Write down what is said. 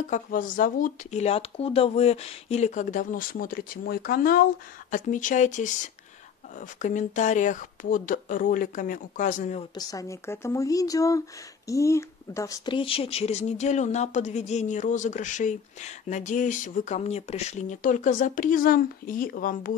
Как вас зовут, или откуда вы, или как давно смотрите мой канал. Отмечайтесь в комментариях под роликами, указанными в описании к этому видео. И до встречи через неделю на подведении розыгрышей. Надеюсь, вы ко мне пришли не только за призом, и вам будет.